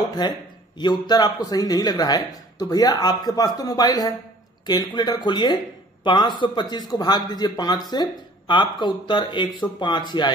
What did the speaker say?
है, ये उत्तर आपको सही नहीं लग रहा है, तो भैया आपके पास तो मोबाइल है, कैलकुलेटर खोलिए, 525 को भाग दीजिए 5 से, आपका उत्तर 105 ही आएगा।